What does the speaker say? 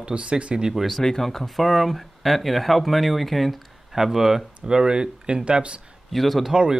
To 60 degrees. Click on confirm, and in the help menu you can have a very in-depth user tutorial.